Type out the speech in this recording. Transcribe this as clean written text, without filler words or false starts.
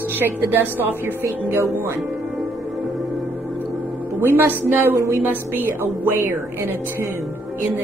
Shake the dust off your feet and go on. But we must know and we must be aware and attuned in the